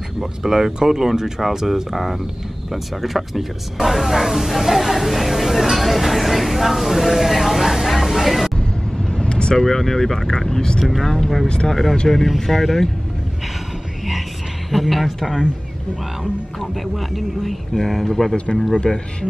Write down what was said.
Box below, cold laundry trousers and Balenciaga track sneakers. So we are nearly back at Euston now, where we started our journey on Friday. Yes. Had a nice time. Wow, got a bit wet, didn't we? Yeah, the weather's been rubbish.